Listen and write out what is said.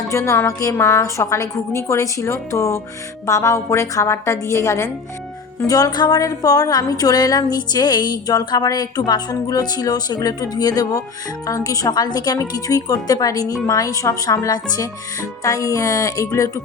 জন্য আমাকে মা সকালে ঘুগনি করেছিল, তো বাবা ওপরে খাবারটা দিয়ে গেলেন। জলখাবারের পর আমি চলে এলাম নিচে। এই জলখাবারের একটু বাসনগুলো ছিল সেগুলো একটু ধুয়ে দেবো, কারণ কি সকাল থেকে আমি কিছুই করতে পারিনি, মাই সব সামলাচ্ছে, তাই এগুলো একটু।